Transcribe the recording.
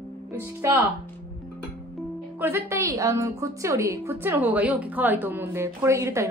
よし、来た。これ絶対、こっちより、こっちの方が容器可愛いと思うんで、これ入れたい。